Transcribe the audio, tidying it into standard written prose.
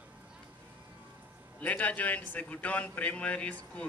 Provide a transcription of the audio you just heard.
Later joined Seguton Primary School.